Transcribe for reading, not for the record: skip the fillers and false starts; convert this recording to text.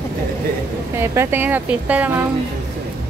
Me presten esa pistola, mamá.